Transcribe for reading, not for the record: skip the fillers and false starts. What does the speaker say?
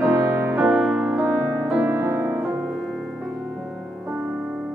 (no speech)